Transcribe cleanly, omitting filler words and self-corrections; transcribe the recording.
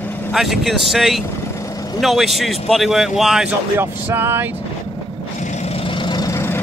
As you can see, no issues bodywork wise on the offside.